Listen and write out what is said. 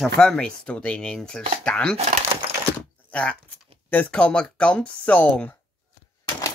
Vermisst du den Inselstamm? Ja, das kann man ganz sagen.